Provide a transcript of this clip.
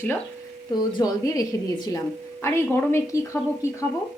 তো জল দিয়ে রেখে দিয়েছিলাম। আর এই গরমে কি খাবো কি খাবো।